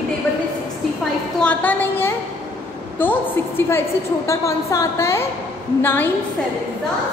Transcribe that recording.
Table में 65 तो आता नहीं है, तो 65 से छोटा कौन सा आता है? 9 7।